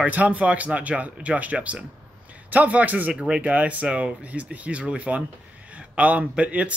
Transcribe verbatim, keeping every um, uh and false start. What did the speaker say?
Tom Fox, not jo- Josh Jepsen. Tom Fox is a great guy, so he's he's really fun. Um, but it's